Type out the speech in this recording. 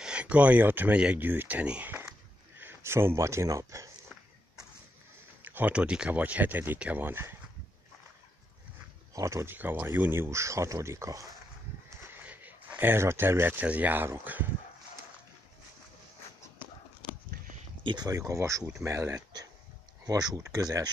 Gallyat megyek gyűjteni. Szombati nap. 6-a vagy 7-e van. 6-a van, június 6-a. Erre a területhez járok. Itt vagyok a vasút mellett. Vasút közel.